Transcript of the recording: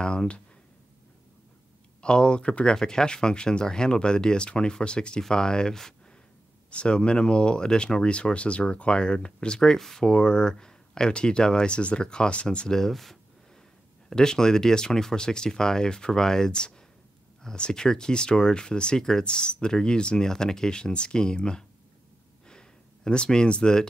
All cryptographic hash functions are handled by the DS2465, so minimal additional resources are required, which is great for IoT devices that are cost sensitive. Additionally, the DS2465 provides secure key storage for the secrets that are used in the authentication scheme. And this means that